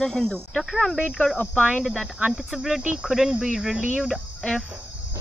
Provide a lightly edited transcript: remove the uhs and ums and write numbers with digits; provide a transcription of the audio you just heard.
A Hindu. Dr. Ambedkar opined that untouchability couldn't be relieved if